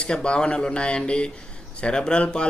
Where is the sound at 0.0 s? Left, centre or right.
Centre.